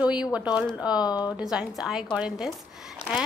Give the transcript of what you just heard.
Show you what all designs I got in this. And